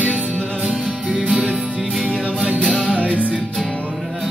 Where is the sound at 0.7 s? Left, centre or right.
Right.